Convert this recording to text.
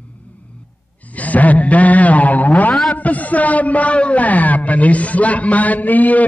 Sat down right beside my lap and he slapped my knee.